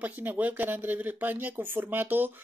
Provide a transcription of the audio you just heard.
Página web Car and Driver España con formato.